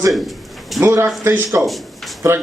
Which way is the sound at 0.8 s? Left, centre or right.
Right.